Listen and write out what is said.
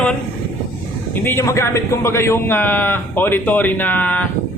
Hindi nyo magamit kumbaga yung auditory na.